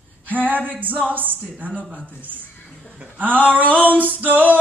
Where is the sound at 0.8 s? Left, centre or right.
Right.